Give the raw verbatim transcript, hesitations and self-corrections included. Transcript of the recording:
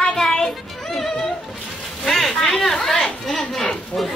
Hi guys.